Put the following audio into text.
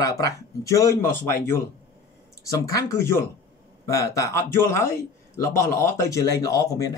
ប្រើប្រាស់អញ្ជើញមកស្វែងយល់សំខាន់គឺយល់បាទតែអត់យល់ហើយរបស់ល្អទៅជាលែងល្អក៏មាន។